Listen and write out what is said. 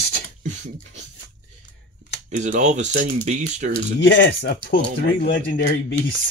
Is it all the same beast, or is it? Yes, I pulled three legendary beasts.